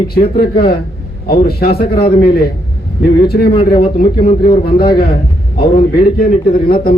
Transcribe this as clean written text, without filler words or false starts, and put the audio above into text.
ಕ್ಷೇತ್ರಕ್ಕೆ ಅವರು ಶಾಸಕರಾದ ಮೇಲೆ ನೀವು ಯೋಚನೆ ಮಾಡ್ರಿ, ಅವತ್ತು ಮುಖ್ಯಮಂತ್ರಿಯವರು ಬಂದಾಗ ಅವರೊಂದು ಬೇಡಿಕೆಯನ್ನು ಇಟ್ಟಿದ್ರು. ಇನ್ನ ತಮ್ಮ.